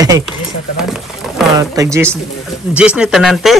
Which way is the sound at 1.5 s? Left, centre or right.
Centre.